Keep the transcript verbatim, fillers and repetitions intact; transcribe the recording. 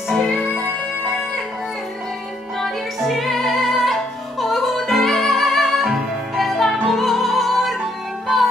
Sé að ég sé og hún er eða vorum.